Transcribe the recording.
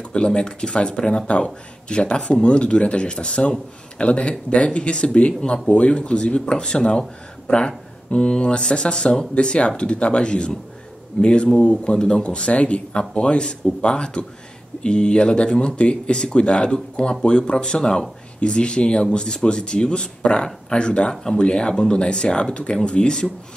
Pela médica que faz o pré-natal, que já está fumando durante a gestação, ela deve receber um apoio, inclusive profissional, para uma cessação desse hábito de tabagismo. Mesmo quando não consegue, após o parto, e ela deve manter esse cuidado com apoio profissional. Existem alguns dispositivos para ajudar a mulher a abandonar esse hábito, que é um vício.